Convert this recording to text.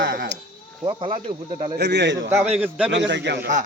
খোয়া ফালা দিয়ে উপর দিয়ে ডালে দাবাই গেছে, দাবাই গেছে। হ্যাঁ।